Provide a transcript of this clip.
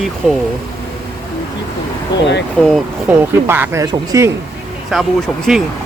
โค โคโคโคคือปากเนี่ยฉงชิ่ง ชาบูฉงชิ่ง